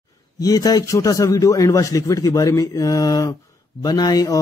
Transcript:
ये था एक छोटा सा video and wash liquid के बारे में बनाएं।